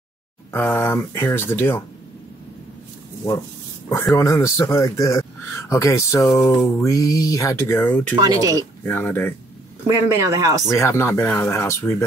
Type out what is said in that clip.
Here's the deal. We're going in the store like this. Okay, so we had to go to... On a date. Yeah, on a date. We haven't been out of the house. We have not been out of the house. We've been